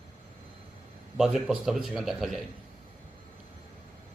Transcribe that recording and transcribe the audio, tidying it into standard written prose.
Budget প্রস্তাবে সেখানে দেখা যায়নি।